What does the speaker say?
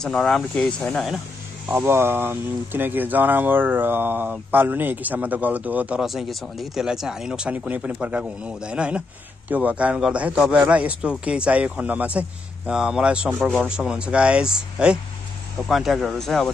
नराम्रो केही छैन हैन। अब किनकि जनावर पाल्नु नै एक हिसाबमा त गलत हो, तर चाहिँ के छ भनेदेखि त्यसलाई चाहिँ हानि नोक्सानी कुनै पनि प्रकारको हुनु हुँदैन हैन। त्यो भएको कारणले गर्दाखेरि तपाईहरुलाई यस्तो केही चाहिएको खण्डमा चाहिँ मलाई सम्पर्क गर्न सक्नुहुन्छ गाइज है। कन्ट्याक्टहरू चाहिँ अब।